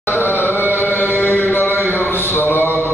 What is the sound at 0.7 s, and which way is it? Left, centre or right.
Chant, left.